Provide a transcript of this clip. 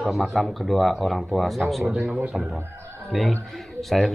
Ke makam kedua orang tua Samsul, teman-teman. Ini saya.